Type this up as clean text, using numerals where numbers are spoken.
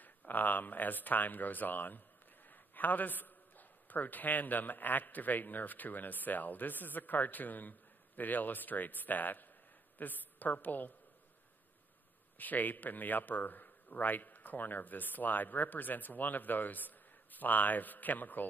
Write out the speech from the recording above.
As time goes on. How does Protandim activate NRF2 in a cell? This is a cartoon that illustrates that. This purple shape in the upper right corner of this slide represents one of those five chemical